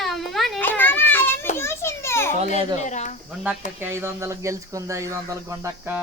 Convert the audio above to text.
చూడలేదు. గుండక్కకి 500 గెలుచుకుంది, 500 గుండక్క.